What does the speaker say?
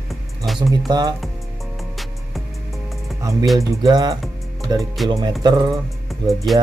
Langsung kita ambil juga dari kilometer bagian.